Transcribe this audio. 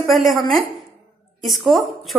पहले हमें इसको।